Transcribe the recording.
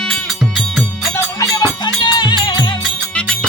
அந்த மாயவன் கண்ணன்.